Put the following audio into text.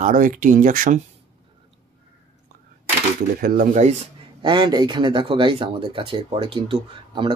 আরও একটি ইঞ্জেকশন এটি তুলে ফেললাম গাইজ। অ্যান্ড এইখানে দেখো গাইজ, আমাদের কাছে এরপরে কিন্তু আমরা